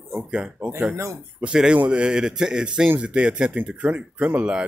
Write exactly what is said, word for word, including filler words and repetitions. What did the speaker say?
Okay, okay. They know me. But see, they want it. It, it seems that they're attempting to criminalize.